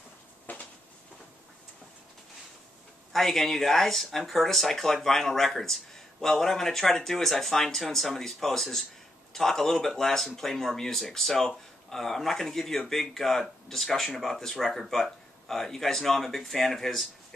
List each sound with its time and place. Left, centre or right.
0.5 s train: left
3.1 s speech: centre